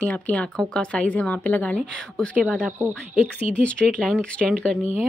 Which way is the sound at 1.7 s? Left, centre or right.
Centre.